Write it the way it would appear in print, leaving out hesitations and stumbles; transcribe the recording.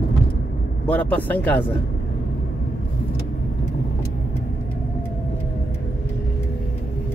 Bora passar em casa.